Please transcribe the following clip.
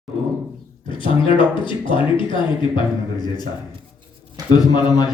तर चांगल्या डॉक्टरची क्वालिटी काय आहे ते पाहणं गरजेचं आहे. तोच मला माझी.